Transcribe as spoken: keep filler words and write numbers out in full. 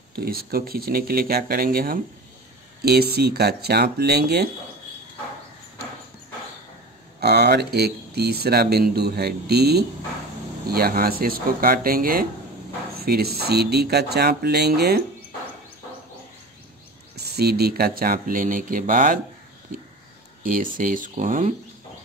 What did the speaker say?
तो इसको खींचने के लिए क्या करेंगे, हम ए सी का चाप लेंगे और एक तीसरा बिंदु है डी, यहाँ से इसको काटेंगे। फिर सी डी का चाप लेंगे, सी डी का चाप लेने के बाद ए से इसको हम।